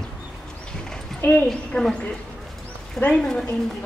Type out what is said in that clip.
A1 科目、ただいまの演技は。